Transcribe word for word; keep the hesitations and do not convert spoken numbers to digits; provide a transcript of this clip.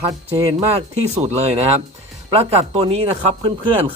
ชัดเจนมากที่สุดเลยนะครับ ปลากัดตัวนี้นะครับเพื่อนๆ